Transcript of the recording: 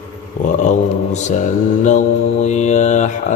وأرسلنا الرياح.